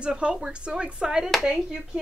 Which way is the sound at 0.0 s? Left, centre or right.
Right.